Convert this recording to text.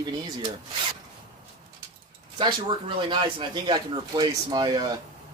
Even easier. It's actually working really nice, and I think I can replace my